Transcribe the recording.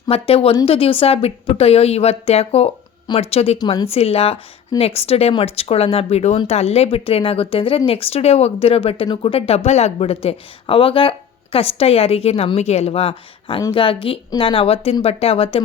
ಮತ್ತು ಒಂದು ದಿವಸ ಬಿಟ್ಬಿಟ್ಟು ಅಯ್ಯೋ ಇವತ್ತು ಯಾಕೋ ಮಡ್ಚೋದಿಕ್ಕೆ ಮನಸ್ಸಿಲ್ಲ, ನೆಕ್ಸ್ಟ್ ಡೇ ಮಡ್ಚ್ಕೊಳ್ಳೋಣ ಬಿಡು ಅಂತ ಅಲ್ಲೇ ಬಿಟ್ಟರೆ ಏನಾಗುತ್ತೆ ಅಂದರೆ ನೆಕ್ಸ್ಟ್ ಡೇ ಒಗ್ದಿರೋ ಬಟ್ಟೆನೂ ಕೂಡ ಡಬಲ್ ಆಗಿಬಿಡುತ್ತೆ. ಆವಾಗ ಕಷ್ಟ ಯಾರಿಗೆ? ನಮಗೆ ಅಲ್ವಾ? ಹಂಗಾಗಿ ನಾನು ಅವತ್ತಿನ ಬಟ್ಟೆ ಅವತ್ತೇ.